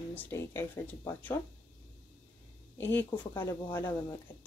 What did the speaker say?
5 ደቂቃ ይፈጅባችኋል። ይሄ ኩፍ ካለ በኋላ በመቀጠል